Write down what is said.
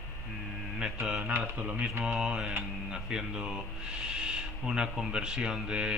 Esto nada, esto es lo mismo, haciendo una conversión de